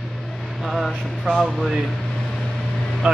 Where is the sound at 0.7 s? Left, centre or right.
Centre.